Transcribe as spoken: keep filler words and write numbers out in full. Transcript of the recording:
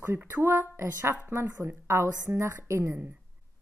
Skulptur erschafft man von außen nach innen.